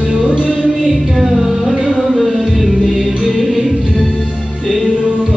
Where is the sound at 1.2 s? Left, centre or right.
Centre.